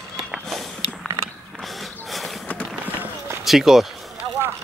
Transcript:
Chicos.